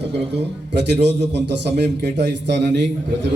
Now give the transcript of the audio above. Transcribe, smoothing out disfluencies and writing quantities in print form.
కొరకు ప్రతిరోజు కొంత సమయం కేటాయిస్తానని, ప్రతిరోజు.